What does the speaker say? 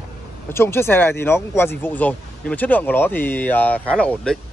Nói chung chiếc xe này thì nó cũng qua dịch vụ rồi, nhưng mà chất lượng của nó thì khá là ổn định.